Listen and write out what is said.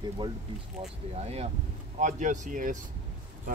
تے ورلڈ پیس واسطے آئے آ۔ اج اسیں اس۔